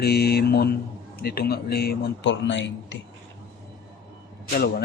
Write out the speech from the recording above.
Lemon. Dito nga, lemon 490. Dalawa na.